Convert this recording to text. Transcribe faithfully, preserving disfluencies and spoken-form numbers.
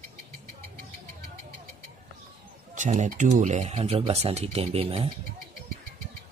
Channel နှစ်ကိုလည်းတစ်ရာရာခိုင်နှုန်းထိတင်ပေးမယ်။